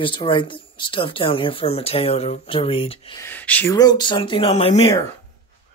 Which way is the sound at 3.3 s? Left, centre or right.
Centre.